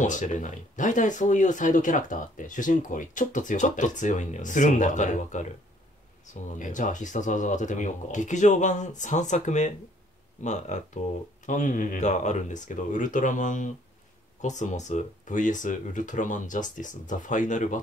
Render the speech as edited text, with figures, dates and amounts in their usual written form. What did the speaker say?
もしれない。大体そういうサイドキャラクターって主人公よりちょっと強かったりちょっと強いんだよね。するんだよね。わかるわかる。そうなんだよ。じゃあ必殺技当ててみようか。劇場版3作目、まあ、あと、があるんですけど、ウルトラマンコスモス VS ウルトラマンジャスティスザ・ファイナルバ。